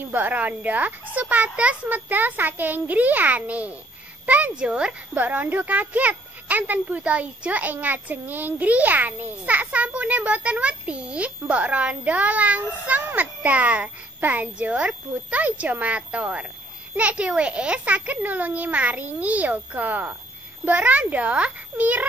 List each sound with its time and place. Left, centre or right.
0.0 s speech: right